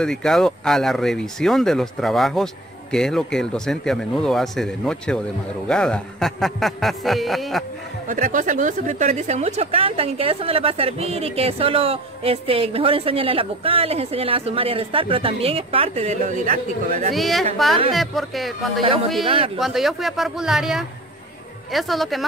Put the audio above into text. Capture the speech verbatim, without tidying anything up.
Dedicado a la revisión de los trabajos, que es lo que el docente a menudo hace de noche o de madrugada. Sí. Otra cosa, algunos suscriptores dicen, mucho cantan y que eso no les va a servir y que solo, este, mejor enséñenles las vocales, enséñenles a sumar y a restar, pero también es parte de lo didáctico, ¿verdad? Sí, es parte, porque cuando yo fui, cuando yo fui a parvularia, eso es lo que más